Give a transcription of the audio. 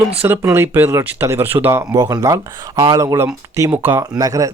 சிறப்பு நிலை பேரூராட்சி தலைவர் சுதா மோகன்லால், ஆலங்குளம் திமுக நகர